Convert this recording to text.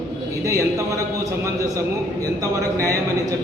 ఇదే ఎంతవరకు సమంజసము, ఎంతవరకు న్యాయం అని చెప్పి.